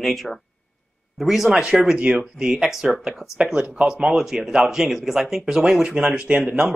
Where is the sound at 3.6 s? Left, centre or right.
Centre.